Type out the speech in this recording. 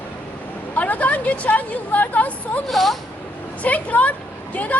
Aradan geçen yıllardan sonra tekrar genel